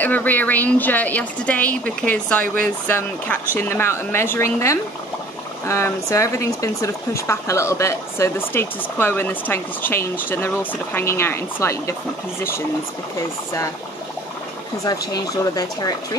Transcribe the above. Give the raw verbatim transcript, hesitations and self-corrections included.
Of a rearranger yesterday because I was um, catching them out and measuring them. Um, so everything's been sort of pushed back a little bit, so the status quo in this tank has changed and they're all sort of hanging out in slightly different positions because uh, because I've changed all of their territory.